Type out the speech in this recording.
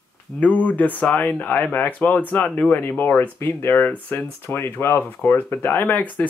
New design iMacs. Well, it's not new anymore. It's been there since 2012, of course, but the iMacs, they